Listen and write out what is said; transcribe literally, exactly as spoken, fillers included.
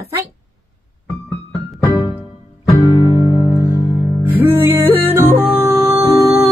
さい。冬の。